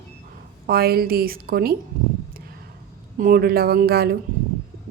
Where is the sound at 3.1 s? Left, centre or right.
Right.